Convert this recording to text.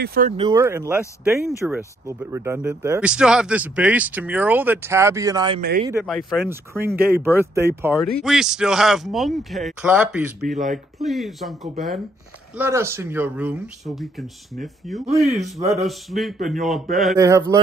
Safer, newer, and less dangerous. A little bit redundant there. We still have this based mural that Tabby and I made at my friend's Kringe birthday party. We still have Monkey. Clappies be like, please, Uncle Ben, let us in your room so we can sniff you. Please let us sleep in your bed. They have learned.